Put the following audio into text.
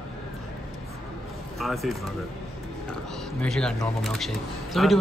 Honestly, it's not good. Maybe I should got a normal milkshake. So we do.